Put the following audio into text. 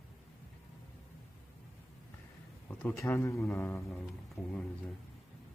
어떻게 하는구나 보면 이제.